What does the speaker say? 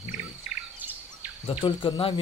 Дней. Да только нами.